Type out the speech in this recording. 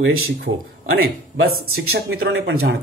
એ શીખવું અને બસ શિક્ષક મિત્રોને પણ જાણ.